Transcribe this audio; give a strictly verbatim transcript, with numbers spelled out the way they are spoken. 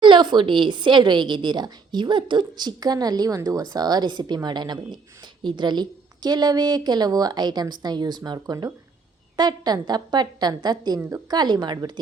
Hello foodies, ಎಲ್ಲರೂ ಹೇಗಿದ್ದೀರಾ? ಇವತ್ತು ಚಿಕನಲ್ಲಿ ಒಂದು ಹೊಸ ರೆಸಿಪಿ ಮಾಡೋಣ ಬನ್ನಿ. ಇದರಲ್ಲಿ ಕೆಲವೇ ಕೆಲವು ಐಟಮ್ಸ್ನ ಯೂಸ್ ಮಾಡಿಕೊಂಡು ತಟ್ಟಂತ ಪಟ್ಟಂತ ತಿಂದು ಖಾಲಿ ಮಾಡಿಬಿಡ್ತೀವಿ.